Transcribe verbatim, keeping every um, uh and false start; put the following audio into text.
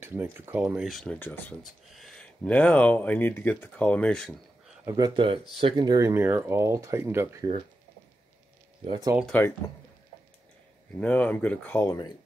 To make the collimation adjustments. Now I need to get the collimation. I've got the secondary mirror all tightened up here. That's all tight. And now I'm going to collimate.